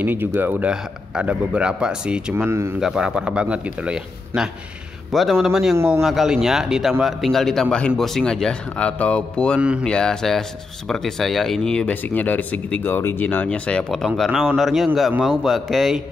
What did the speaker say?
Ini juga udah ada beberapa sih, cuman nggak parah-parah banget gitu loh ya. Nah, buat teman-teman yang mau ngakalinya, tinggal ditambahin bossing aja, ataupun ya seperti saya ini basicnya dari segitiga originalnya saya potong karena ownernya nggak mau pakai